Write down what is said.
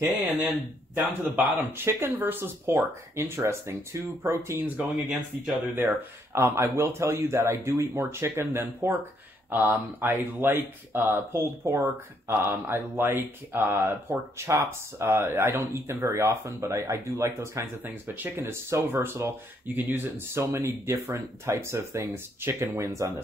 Okay, and then down to the bottom, chicken versus pork. Interesting. Two proteins going against each other there. I will tell you that I do eat more chicken than pork. I like pulled pork. I like pork chops. I don't eat them very often, but I do like those kinds of things. But chicken is so versatile. You can use it in so many different types of things. Chicken wins on this.